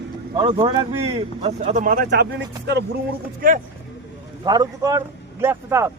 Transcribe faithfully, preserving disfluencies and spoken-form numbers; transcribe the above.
আরো ধরে রাখবি, বাস, অত মাথায় চাপ নিয়ে নিচ্ছিস কেন? বুড়ো মুড়ো কুচকে ঘাড় উঁচু কর, রিল্যাক্সে থাক।